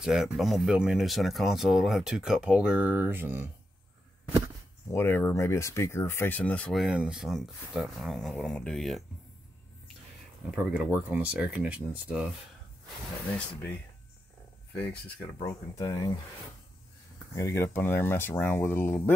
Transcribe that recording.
At. I'm gonna build me a new center console. It'll have two cup holders and whatever, maybe a speaker facing this way and some stuff. I don't know what I'm gonna do yet. I'm probably gonna work on this air conditioning stuff. That needs to be fixed. It's got a broken thing. I gotta get up under there and mess around with it a little bit.